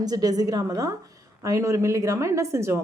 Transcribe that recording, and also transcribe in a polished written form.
5 டெசிகிராமை தான் 500 மில்லிகிராமாக என்ன செஞ்சோம்?